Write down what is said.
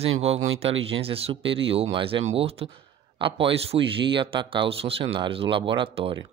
Desenvolve uma inteligência superior, mas é morto após fugir e atacar os funcionários do laboratório.